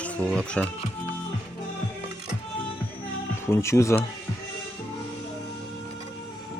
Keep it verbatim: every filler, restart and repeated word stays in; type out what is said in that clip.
Вообще. Фунчуза.